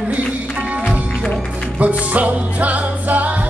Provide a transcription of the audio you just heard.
Me, but sometimes I.